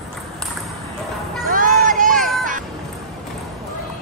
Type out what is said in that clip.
เออดิ